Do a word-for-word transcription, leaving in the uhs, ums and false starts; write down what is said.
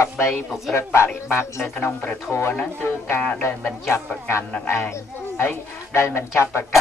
បីប្រព្រឹត្តបរិបត្តិនៅក្នុងព្រះធម៌ហ្នឹង គឺការដែលមិនចាប់ប្រកាន់នឹងឯង ហើយដែលមិនចាប់ប្រកាន់។